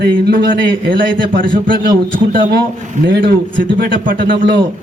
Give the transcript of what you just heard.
ఇండ్లు కానీ ఎలా అయితే పరిశుభ్రంగా ఉంచుకుంటామో నేడు సిద్దిపేట పట్టణంలో.